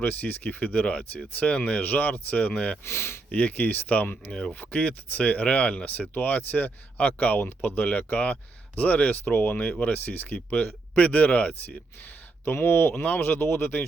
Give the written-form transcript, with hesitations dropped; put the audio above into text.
Російській Федерації. Це не жарт, це не якийсь там вкид, це реальна ситуація. Аккаунт Подоляка зареєстрований в Російській Федерації. Тому нам вже доводити.